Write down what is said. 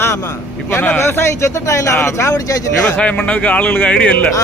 ஆமா. இப்போ ஏன்னா விவசாயி செத்துட்டான் இல்ல, அவனை சாவடிச்சாச்சு இல்ல. விவசாயம் பண்ணதுக்கு ஆளுகளுக்கு ஐடியா இல்லை.